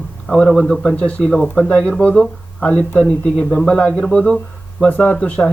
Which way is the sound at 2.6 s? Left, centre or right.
Left.